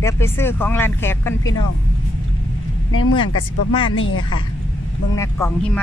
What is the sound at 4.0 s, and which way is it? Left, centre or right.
Speech, left.